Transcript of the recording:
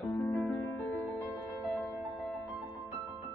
(no speech)